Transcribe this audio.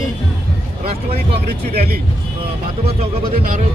राष्ट्रवादी काँग्रेसची रॅली म्हातोबा चौकामध्ये नारळ.